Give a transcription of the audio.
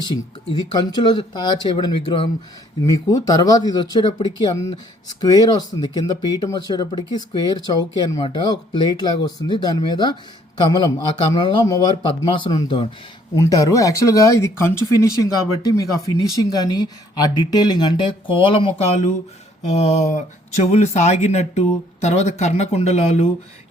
ఇది కంచులో తయారు చేయబడిన విగ్రహం మీకు. తర్వాత ఇది వచ్చేటప్పటికి స్క్వేర్ వస్తుంది. కింద పీఠం వచ్చేటప్పటికి స్క్వేర్ చౌకీ అనమాట. ఒక ప్లేట్ లాగా వస్తుంది. దాని మీద కమలం, ఆ కమలంలో అమ్మవారు పద్మాసనంతో ఉంటారు. యాక్చువల్గా ఇది కంచు ఫినిషింగ్ కాబట్టి మీకు ఆ ఫినిషింగ్ కానీ ఆ డీటెయిలింగ్ అంటే కోల ముఖాలు, చెవులు సాగినట్టు, తర్వాత కర్ణకుండలాలు,